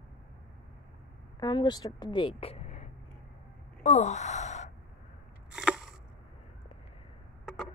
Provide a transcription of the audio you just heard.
I'm gonna start to dig. Oh.